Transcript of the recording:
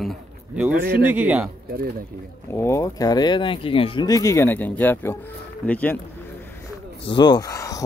Yo'q, u shunday kelgan. Koreyadan kelgan. O, Koreyadan kelgan, shunday kelgan ekan, gap yo'q. Lekin zo'r.